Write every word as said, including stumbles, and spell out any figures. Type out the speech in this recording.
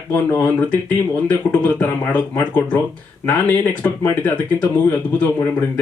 ಒಂದು ರೀತಿ ಟೀಮ್ ಒಂದೇ ಕುಟುಂಬದ ತರ ಮಾಡೋದು ಮಾಡಿಕೊಟ್ರು. ನಾನು ಏನು ಎಕ್ಸ್ಪೆಕ್ಟ್ ಮಾಡಿದ್ದೆ, ಅದಕ್ಕಿಂತ ಮೂವಿ ಅದ್ಭುತವಾಗಿ ಮಾಡಿ.